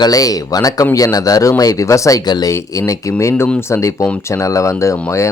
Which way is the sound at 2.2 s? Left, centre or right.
Left.